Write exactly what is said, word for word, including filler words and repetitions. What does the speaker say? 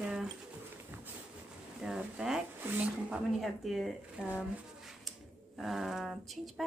The, the bag, the main compartment, you have the um, uh, change bag.